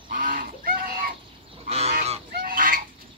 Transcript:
(no speech)